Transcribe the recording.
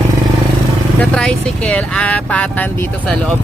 Sa tricycle, apatan dito sa loob.